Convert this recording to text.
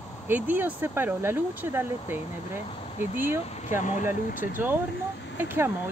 E Dio separò la luce dalle tenebre, e Dio chiamò la luce giorno e chiamò